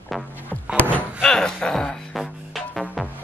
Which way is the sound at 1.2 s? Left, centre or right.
Centre.